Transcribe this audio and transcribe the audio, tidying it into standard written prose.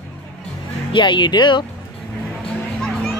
Yeah, you do.